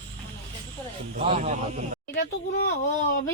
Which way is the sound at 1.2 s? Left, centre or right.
Right.